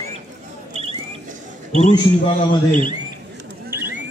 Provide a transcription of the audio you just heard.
पुरुष विभागामध्ये.